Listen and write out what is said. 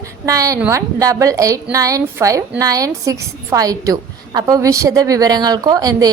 9188959652. അപ്പോൾ വിശദ വിവരങ്ങൾക്കോ എന്തെങ്കിലും.